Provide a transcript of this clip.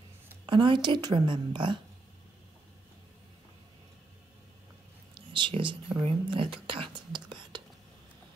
And I did remember. There she is in her room, the little cat under the bed.